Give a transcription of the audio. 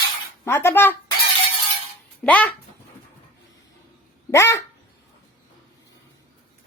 മാത്തപ്പാ, ഡാ ഡാ.